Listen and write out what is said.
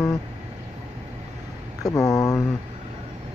Come on.